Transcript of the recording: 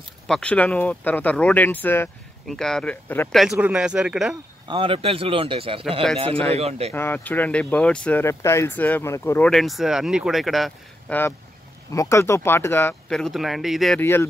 పక్షులను, తర్వాత రోడెంట్స్, ఇంకా రెప్టైల్స్ కూడా ఉన్నాయా సార్ ఇక్కడ? రెప్టైల్స్ కూడా ఉంటాయి సార్. రెప్టైల్స్ ఉన్నాయి. చూడండి, బర్డ్స్, రెప్టైల్స్, మనకు రోడెంట్స్ అన్నీ కూడా ఇక్కడ మొక్కలతో పాటుగా పెరుగుతున్నాయండి. ఇదే రియల్.